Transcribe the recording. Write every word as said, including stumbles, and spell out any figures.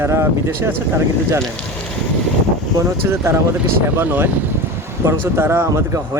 যারা বিদেশে আছে তারা কিন্তু জানেন, মনে হচ্ছে যে তারা আমাদেরকে সেবা নয়, বরঞ্চ তারা আমাদেরকে।